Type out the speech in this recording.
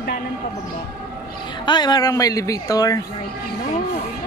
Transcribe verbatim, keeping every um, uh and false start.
Danan pababa. Ay, parang may elevator. No.